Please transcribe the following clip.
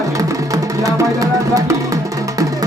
या मैदानासाठी.